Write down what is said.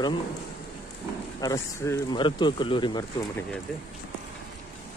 அரசு மருத்துவக் கல்லூரி மருத்துவமனை அது.